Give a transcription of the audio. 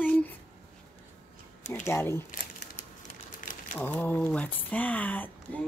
Here, Daddy. Oh, what's that?